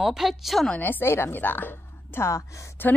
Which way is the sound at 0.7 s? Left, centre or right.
Left.